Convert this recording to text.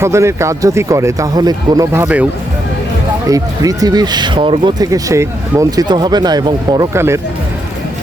সদনের কাজ যদি করে তাহলে কোনোভাবেও এই পৃথিবীর স্বর্গ থেকে সে বঞ্চিত হবে না এবং পরকালের।